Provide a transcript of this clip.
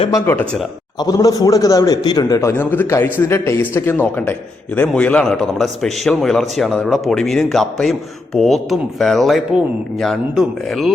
മങ്കോട്ടച്ചിറ. അപ്പോൾ നമ്മുടെ ഫുഡൊക്കെ ഇവിടെ എത്തിയിട്ടുണ്ട് കേട്ടോ. ഇനി നമുക്കിത് കഴിച്ചതിന്റെ ടേസ്റ്റ് ഒക്കെ ഒന്ന് നോക്കണ്ടേ. ഇതേ മുയലാണ് കേട്ടോ, നമ്മുടെ സ്പെഷ്യൽ മുയലിറച്ചിയാണ്. അതിലൂടെ പൊടിമീനും കപ്പയും പോത്തും വെള്ളയപ്പവും ഞണ്ടും എല്ലാം.